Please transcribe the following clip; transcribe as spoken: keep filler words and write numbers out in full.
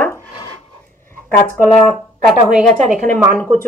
কাঁচকলা কাটা হয়ে গেছে। আর এখানে মানকচু।